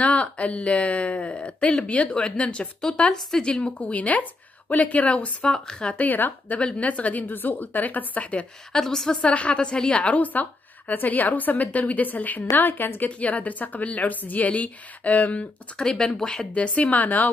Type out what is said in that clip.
الطين الأبيض وعندنا نشف. total 6 ديال المكونات، ولكن راه وصفه خطيرة. دابا البنات غادي ندوزو لطريقه التحضير. هاد الوصفة الصراحة عطاتها ليا عروسه، مادة لويداتها الحنة، كانت قالت لي راه درتها قبل العرس ديالي تقريبا بواحد سيمانه.